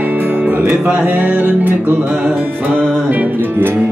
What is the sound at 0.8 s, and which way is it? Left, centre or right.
Music, right.